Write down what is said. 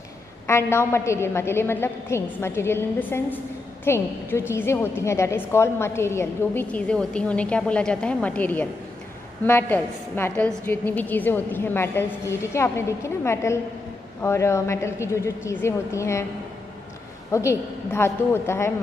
And now material, material मतलब things, material in the sense thing, जो चीज़ें होती हैं that is called material. जो भी चीज़ें होती हैं उन्हें क्या बोला जाता है? Material. Metals, metals जितनी भी चीज़ें होती हैं मेटल्स की, ठीक है, आपने देखी ना मेटल और मेटल की जो जो चीज़ें होती हैं, ओके, धातु होता है।